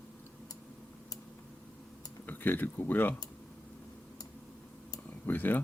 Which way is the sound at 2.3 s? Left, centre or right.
Left.